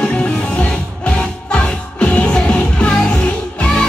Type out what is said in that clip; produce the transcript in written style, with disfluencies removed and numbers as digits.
ずっと一緒に走って。